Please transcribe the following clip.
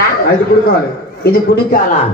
అది కుడికాలు. ఇది కుడికాల.